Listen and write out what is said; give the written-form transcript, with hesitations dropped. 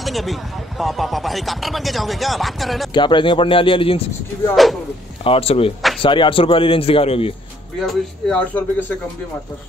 देंगे अभी। पापा पापा हेलीकॉप्टर बन के जाओगे क्या? बात कर रहे हैं ना। क्या प्राइस में पड़ने वाली है जीन्स? इसकी भी 800 रुपये। 800 रुपये। सारी 800 रुपये वाली रेंज दिखा रहे हो अभी। भैया अभी ये 800 रुपये के से कम भी हमारे पास।